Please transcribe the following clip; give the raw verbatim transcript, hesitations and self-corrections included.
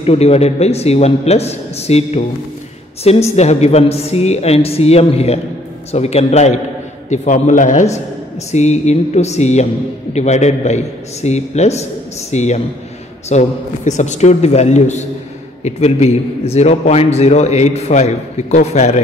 two divided by C one plus C two. Since they have given C and C M here, so we can write the formula as C into C M divided by C plus C M. So if we substitute the values, it will be zero point zero eight five picofarad.